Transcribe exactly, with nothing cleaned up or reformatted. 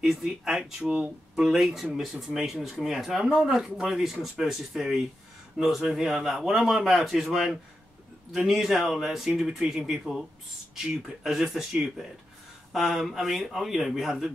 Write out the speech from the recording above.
is the actual blatant misinformation that's coming out. And I'm not like one of these conspiracy theory nuts or anything like that. What I'm on about is when the news outlets seem to be treating people stupid, as if they're stupid. Um, I mean, you know, we had the,